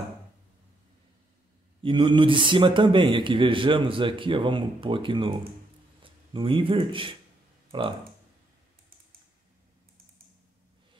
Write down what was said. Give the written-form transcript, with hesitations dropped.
E no de cima também, aqui vejamos aqui, ó, vamos pôr aqui no invert, olha lá.